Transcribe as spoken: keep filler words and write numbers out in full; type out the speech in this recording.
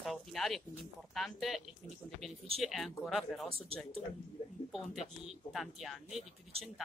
Straordinaria, quindi importante e quindi con dei benefici, è ancora però soggetto un, un ponte di tanti anni, di più di cent'anni.